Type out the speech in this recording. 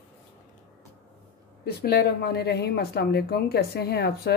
बिस्मिल्लाहिर्रहमानिर्रहीम। अस्सलाम वालेकुम। कैसे हैं आप सब?